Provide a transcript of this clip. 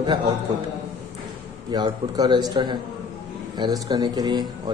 है आउटपुट, ये आउटपुट का रजिस्टर है एडजस्ट करने के लिए। और।